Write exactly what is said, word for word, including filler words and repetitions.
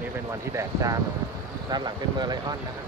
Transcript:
นี่เป็นวันที่แดดจ้ามากด้านหลังเป็นเมอร์ไลออนนะฮะ